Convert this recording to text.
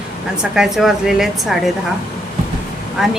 आणि सकाळचे वाजलेले आहेत 10:30. आणि